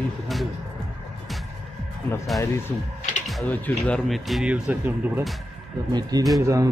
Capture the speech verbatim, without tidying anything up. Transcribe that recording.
കണ്ടില്ലേ? കണ്ടോ, സാരീസും അതുപോലെ ചുരിദാർ മെറ്റീരിയൽസൊക്കെ ഉണ്ട് ഇവിടെ. മെറ്റീരിയൽസ് ആണ്.